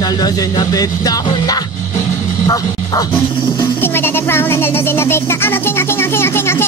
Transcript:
King right at the crown and the in the big. I'm a king, a king, a king, a king, a king.